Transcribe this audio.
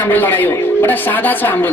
हाम्रो लडाइँ हो, बडा सादा छ हाम्रो।